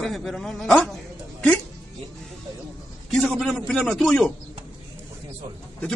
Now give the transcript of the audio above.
Jefe, pero no. ¿Ah? ¿Qué? ¿Quién sacó primer arma? ¿Tú o yo? Te estoy